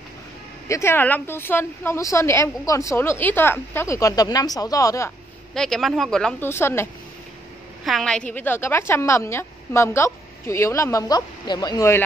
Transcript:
Tiếp theo là Long Tu Xuân. Long Tu Xuân thì em cũng còn số lượng ít thôi ạ, chắc chỉ còn tầm 5-6 giò thôi ạ. Đây cái mặt hoa của Long Tu Xuân này. Hàng này thì bây giờ các bác chăm mầm nhá, mầm gốc, chủ yếu là mầm gốc để mọi người là.